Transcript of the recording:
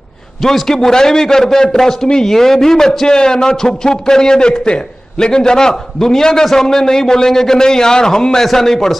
जो इसकी बुराई भी करते हैं, ट्रस्ट मी, ये भी बच्चे हैं ना, छुप छुप कर ये देखते हैं, लेकिन जरा दुनिया के सामने नहीं बोलेंगे कि नहीं यार हम ऐसा नहीं पढ़।